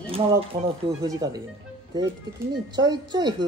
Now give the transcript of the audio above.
今はこの夫婦時間でいいの。定期的にちょいちょい夫